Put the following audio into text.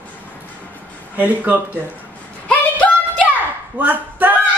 Helicopter. Helicopter. What?